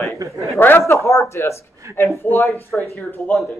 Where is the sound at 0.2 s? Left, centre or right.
Right.